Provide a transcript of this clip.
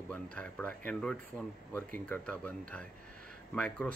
બંધ થાય, આપણા Android phone working કરતા બંધ થાય, માઇક્રો.